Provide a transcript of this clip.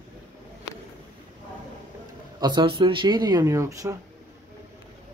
Asansörün şeyi de yanıyor yoksa?